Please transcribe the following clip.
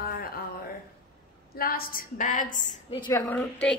Are our last bags which we are going to take.